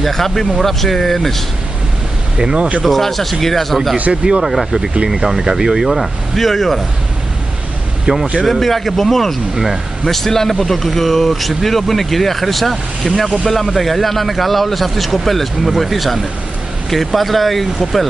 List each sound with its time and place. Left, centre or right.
0.0 s speech: centre
2.5 s speech: right
2.8 s speech: centre
4.1 s speech: right
4.4 s speech: centre
8.1 s speech: right
8.5 s speech: centre